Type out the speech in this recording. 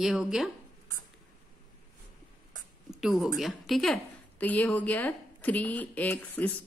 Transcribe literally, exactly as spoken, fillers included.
ये हो गया टू हो गया, ठीक है। तो ये हो गया थ्री एक्स।